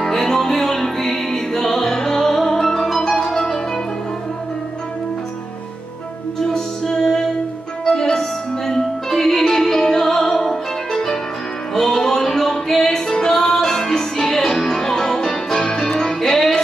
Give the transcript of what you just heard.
Que no me olvidarás. Yo sé que es mentira todo lo que estás diciendo, que